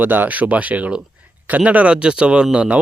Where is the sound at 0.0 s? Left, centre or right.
Right.